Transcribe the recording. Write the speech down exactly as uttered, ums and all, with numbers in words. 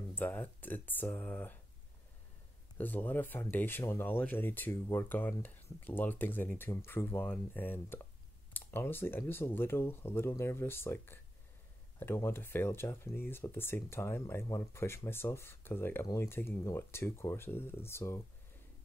That it's uh there's a lot of foundational knowledge I need to work on, a lot of things I need to improve on, and honestly, I'm just a little a little nervous. Like, I don't want to fail Japanese, but at the same time, I want to push myself because like I'm only taking what two courses, and so.